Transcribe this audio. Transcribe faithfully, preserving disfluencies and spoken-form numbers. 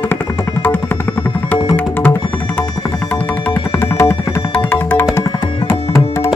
(no speech)